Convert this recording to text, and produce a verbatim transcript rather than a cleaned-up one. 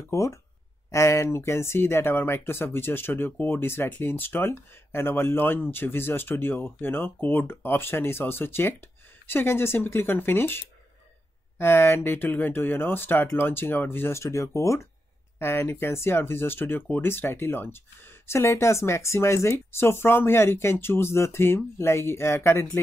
Code, and you can see that our Microsoft Visual Studio Code is rightly installed, and our launch Visual Studio you know Code option is also checked. So you can just simply click on finish, and it will going to you know start launching our Visual Studio Code, and you can see our Visual Studio Code is rightly launched. So let us maximize it. So from here you can choose the theme, like uh, currently.